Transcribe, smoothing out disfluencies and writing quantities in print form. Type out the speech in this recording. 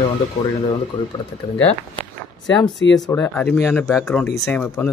வந்து கூறியிருந்தது வந்து குறிப்பிடத்தக்கதுங்க. சாம் சிஎஸோட அருமையான பேக்ரவுண்ட் இசையமைப்பு வந்து.